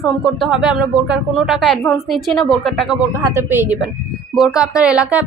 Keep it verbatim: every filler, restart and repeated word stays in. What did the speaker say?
করতে হবে। আমরা বোরকার কোনো টাকা অ্যাডভান্স নিচ্ছি না, বোরকার টাকা বোরকা হাতে পেয়ে দিবেন। বোরকা আপনার এলাকায়।